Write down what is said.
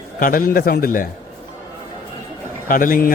കടലിന്റെ സൗണ്ടില്ലേ? കടലിങ്ങനെ.